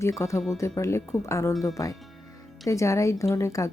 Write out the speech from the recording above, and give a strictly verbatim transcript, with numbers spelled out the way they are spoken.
দিয়ে কথা বলতে পারলে খুব আনন্দ পায়। তাই যারা এই ধরনের কাজ।